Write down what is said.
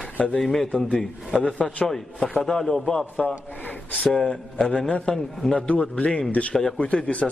Edhe i metën dy. Edhe tha çoj, tha kadale o babë, tha se edhe ne tha na duhet blejmë diçka, ja kujtoi disa.